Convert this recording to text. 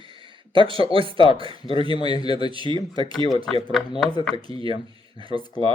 Так що ось так, дорогі мої глядачі, такі от є прогнози, такі є розклади.